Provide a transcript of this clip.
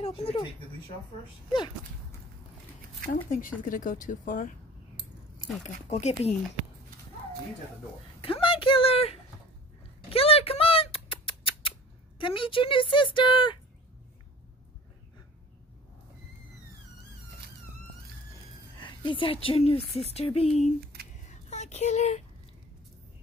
Open the door. Take the leash off first? Yeah. I don't think she's going to go too far. There you go. Go get Bean. Bean's at the door. Come on, Killer. Killer, come on. Come meet your new sister. Is that your new sister, Bean? Hi, Killer.